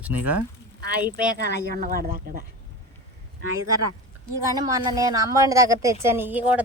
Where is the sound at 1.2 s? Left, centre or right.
Right.